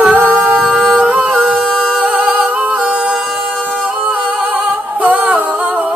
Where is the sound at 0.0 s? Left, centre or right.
Right.